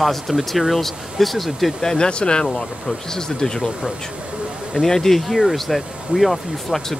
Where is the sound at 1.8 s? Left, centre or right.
Centre.